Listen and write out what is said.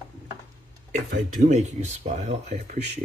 If I do make you smile, I appreciate.